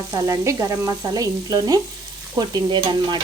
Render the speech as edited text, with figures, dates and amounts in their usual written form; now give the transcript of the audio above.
మసాలా అండి, గరం మసాలా ఇంట్లోనే కొట్టిండేదన్నమాట.